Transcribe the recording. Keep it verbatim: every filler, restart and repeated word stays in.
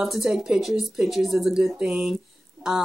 To take pictures. Pictures is a good thing. Um,